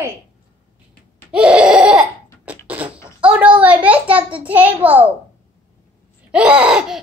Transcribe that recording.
Oh no, I messed up the table.